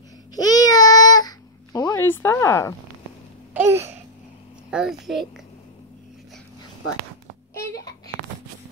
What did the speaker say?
Here. What is that? I was sick. What?